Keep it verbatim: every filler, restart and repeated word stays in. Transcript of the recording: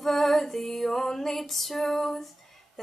The only truth.